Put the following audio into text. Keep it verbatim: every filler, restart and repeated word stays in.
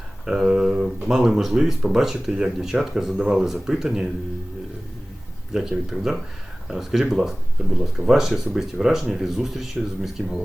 Е, Мали можливість побачити, як дівчатка задавали запитання, і як я відповідав. Е, Скажіть, будь ласка, будь ласка, ваші особисті враження від зустрічі з міським головою.